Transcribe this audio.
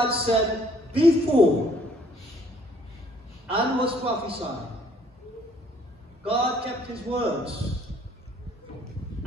Said before and was prophesied. God kept his words.